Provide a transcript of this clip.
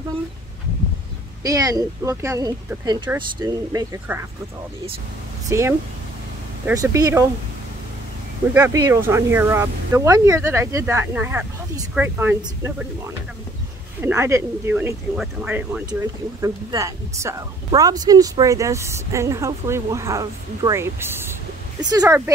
Them and look on the Pinterest and make a craft with all these. See them? There's a beetle. We've got beetles on here, Rob. The one year that I did that and I had all these grapevines, nobody wanted them. And I didn't do anything with them. I didn't want to do anything with them then. So Rob's going to spray this and hopefully we'll have grapes. This is our